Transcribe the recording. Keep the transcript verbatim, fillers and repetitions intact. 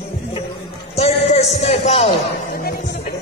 Third personal foul.